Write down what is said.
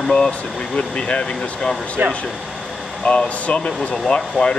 Earmuffs, and we wouldn't be having this conversation. Summit was a lot quieter.